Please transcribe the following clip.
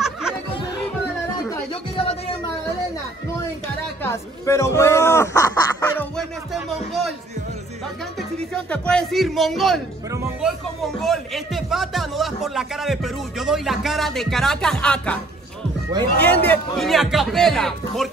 Viene con su ritmo de la lata. Yo quería batalla en Magdalena, no en Caracas. Pero bueno, este mongol. Vacante exhibición, te puede decir mongol. Pero mongol con mongol, este pata no das por la cara de Perú. Yo doy la cara de Caracas acá. ¿Me entiendes? Y ni a capela. Porque